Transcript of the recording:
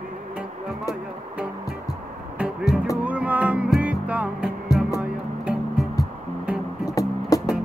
Gamaya, Mrityurmamritam Gamaya.